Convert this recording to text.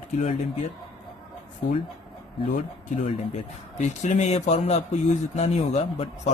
Kilo volt ampere, full load kilo volt ampere. तो actually में ये फॉर्मूला आपको यूज उतना नहीं होगा, बट।